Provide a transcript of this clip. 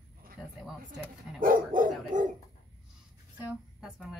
because they won't stick and it won't work without it. So that's what I'm going